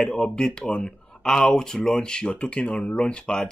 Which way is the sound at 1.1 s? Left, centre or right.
Centre.